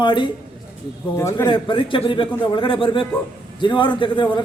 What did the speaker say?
ಮಾಡಿ ಒಳಗಡೆ ಪರೀಕ್ಷೆ ಬರೀಬೇಕು ಅಂದ್ರೆ ಒಳಗಡೆ ಬರಬೇಕು, ಜನಿವಾರ ತೆಗೆದ್ರೆ ಹೊರಗಡೆ.